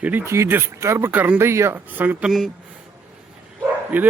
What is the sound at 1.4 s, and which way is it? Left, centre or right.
Speech, right.